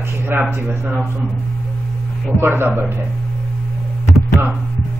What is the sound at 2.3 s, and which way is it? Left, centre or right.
Speech, right.